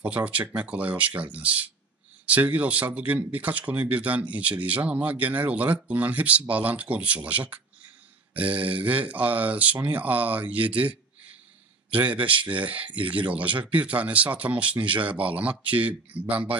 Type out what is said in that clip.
Fotoğraf çekmek kolay, hoş geldiniz. Sevgili dostlar, bugün birkaç konuyu birden inceleyeceğim ama genel olarak bunların hepsi bağlantı konusu olacak. Ve Sony A7 R5 ile ilgili olacak. Bir tanesi Atomos Ninja'ya bağlamak ki ben bayağı